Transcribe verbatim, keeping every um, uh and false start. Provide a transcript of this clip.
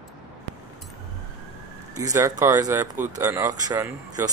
These are cars I put on auction just.